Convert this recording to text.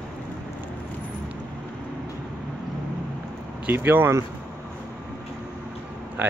Keep going. I